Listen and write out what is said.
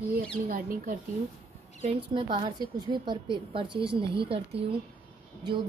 ये अपनी गार्डनिंग करती हूँ। फ्रेंड्स, मैं बाहर से कुछ भी परचेज़ नहीं करती हूँ। जो।